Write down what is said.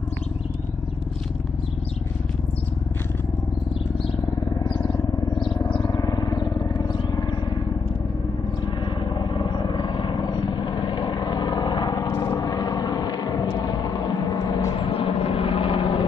(no speech)